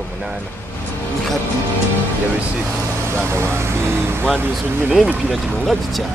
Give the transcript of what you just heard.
8. Nkadde. Ye receipt. Muganda wange, wandinsonyiye, naye emipiira gino nga gikya.